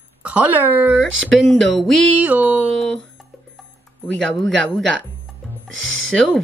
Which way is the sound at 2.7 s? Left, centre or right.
Centre.